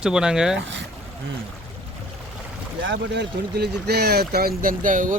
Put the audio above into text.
போனாங்க. வியாபாரம் 90 லட்சத்தை இந்த.